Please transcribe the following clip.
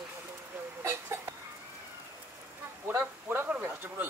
পোড়া পোড়া করবে? পুরো।